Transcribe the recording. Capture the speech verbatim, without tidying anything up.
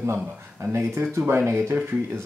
Number. And negative two by negative three is